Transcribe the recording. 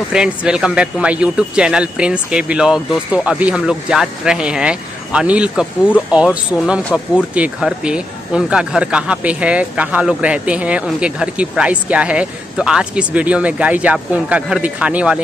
Friends, welcome back to my YouTube channel Prince के blog. दोस्तों अभी हम लोग जा रहे हैं अनिल कपूर और सोनम कपूर के घर पे। उनका घर कहाँ पे है, कहाँ लोग रहते हैं, उनके घर की प्राइस क्या है, तो आज की इस वीडियो में गाइज आपको उनका घर दिखाने वाले।